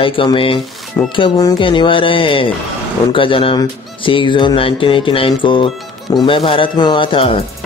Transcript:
में मुख्य भूमिका निभा रहे हैं। उनका जन्म 6 जून 1989 को मुंबई, भारत में हुआ था।